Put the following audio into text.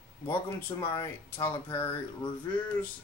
Welcome to my Tyler Perry reviews.